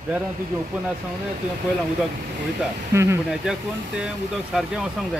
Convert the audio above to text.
देरां तुजें ओपन आसोंक जाय, तुवें पळयलां उदक वयता, पूण हेज्याकून तें उदक सारकें वचोंक जाय.